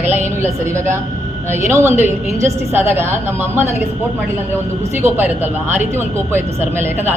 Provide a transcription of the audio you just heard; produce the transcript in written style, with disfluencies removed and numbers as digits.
ಎಲ್ಲ ಏನೂ ಇಲ್ಲ ಸರ್. ಇವಾಗ ಏನೋ ಒಂದು ಇಂಜಸ್ಟಿಸ್ ಆದಾಗ ನಮ್ಮ ಅಮ್ಮ ನನಗೆ ಸಪೋರ್ಟ್ ಮಾಡಲಿಲ್ಲ ಅಂದರೆ ಒಂದು ಹುಸಿ ಕೋಪ ಇರುತ್ತಲ್ವ, ಆ ರೀತಿ ಒಂದು ಕೋಪ ಇತ್ತು ಸರ್ ಮೇಲೆ. ಯಾಕಂದ್ರೆ.